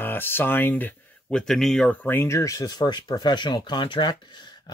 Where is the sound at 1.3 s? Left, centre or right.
Centre.